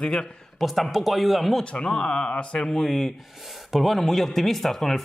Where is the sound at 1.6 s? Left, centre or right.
Left.